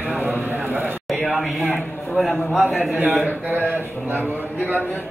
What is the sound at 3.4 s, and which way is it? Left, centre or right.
Speech, right.